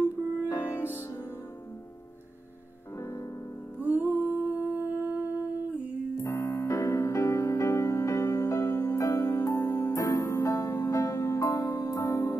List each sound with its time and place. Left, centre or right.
0.5 s music: left
3.0 s music: left
3.8 s humming: right
6.1 s music: left